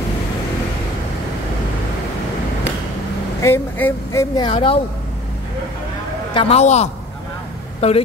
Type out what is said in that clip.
Em nhà ở đâu? Cà Mau à? Từ đi.